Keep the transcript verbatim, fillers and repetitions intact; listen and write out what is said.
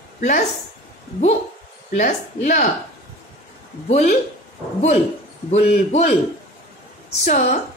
Plus बु plus ल, bull bull, बुलबुल। स।